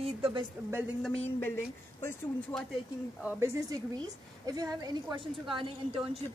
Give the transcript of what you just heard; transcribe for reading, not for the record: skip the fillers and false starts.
The best building, the main building for students who are taking business degrees. If you have any questions regarding internship,